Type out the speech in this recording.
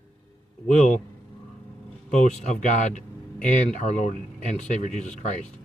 Will boast of God and our Lord and Savior Jesus Christ.